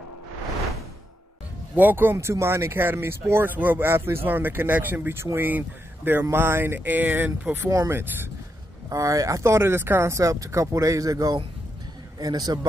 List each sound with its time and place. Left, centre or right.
1.8 s speech: right
8.8 s speech: right
12.2 s a man's voice: right